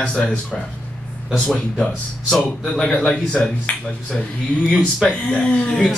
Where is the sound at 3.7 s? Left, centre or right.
Left.